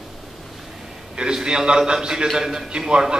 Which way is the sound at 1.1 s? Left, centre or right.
Centre.